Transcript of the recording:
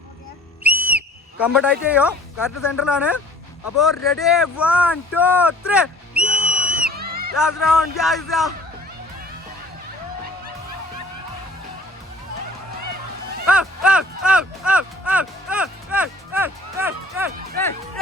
കമ്പ tight ചെയ്യോ, correct സെന്ററിലാണ്. അപ്പോ ready, 1 2 3, last round.